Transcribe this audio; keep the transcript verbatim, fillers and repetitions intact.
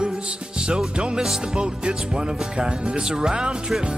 So don't miss the boat, it's one of a kind. It's a round trip.